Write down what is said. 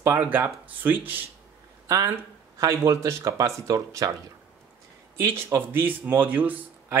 Spark gap switch and high voltage capacitor charger. Each of these modules I